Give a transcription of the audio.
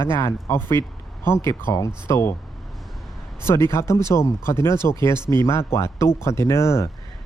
นักงานออฟฟิศห้องเก็บของ store สวัสดีครับท่านผู้ชม Container Showcase มีมากกว่าตู้คอนเทนเนอร์